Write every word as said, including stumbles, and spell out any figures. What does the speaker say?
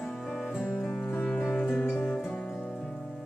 (no speech)